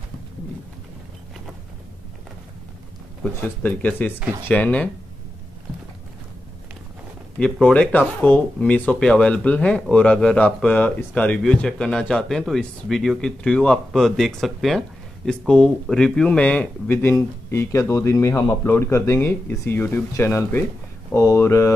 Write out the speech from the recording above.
कुछ इस तरीके से इसकी चेन है। ये प्रोडक्ट आपको मीशो पे अवेलेबल है और अगर आप इसका रिव्यू चेक करना चाहते हैं तो इस वीडियो के थ्रू आप देख सकते हैं। इसको रिव्यू में विद इन 1 या 2 दिन में हम अपलोड कर देंगे इसी यूट्यूब चैनल पे। और